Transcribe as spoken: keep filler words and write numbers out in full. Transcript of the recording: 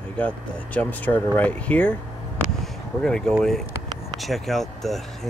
I got the jump starter right here. We're gonna go in, check out the